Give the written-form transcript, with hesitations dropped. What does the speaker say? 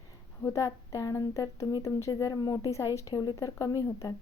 होतात. त्यानंतर तुम्ही तुमची जर मोठी साईज ठेवली तर कमी होतात.